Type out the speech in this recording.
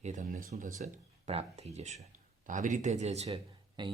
એ તમને શું થશે? પ્રાપ્ત થઈ જશે. તો આવી રીતે જે છે.